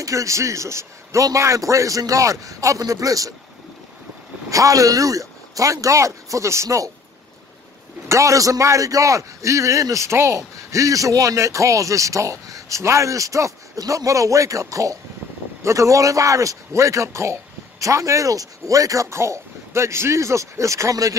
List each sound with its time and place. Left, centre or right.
0.0 s a man's voice: right
4.5 s a man's voice: right
8.1 s a man's voice: right